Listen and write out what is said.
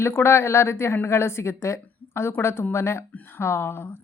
ಇಲ್ಲಿ ಕೂಡ ಎಲ್ಲ ರೀತಿಯ ಹಣ್ಣುಗಳು ಸಿಗುತ್ತೆ. ಅದು ಕೂಡ ತುಂಬಾ.